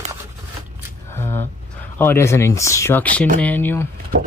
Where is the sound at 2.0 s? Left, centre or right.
Centre.